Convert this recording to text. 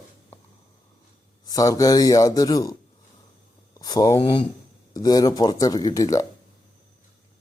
സർക്കാർ യാതൊരു ഫോമും ഇതുവരെ പുറത്തിറക്കിയിട്ടില്ല.